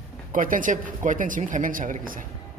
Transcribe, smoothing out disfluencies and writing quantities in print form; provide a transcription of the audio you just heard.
Koitan se, koitan sim phaiman sagri kisa.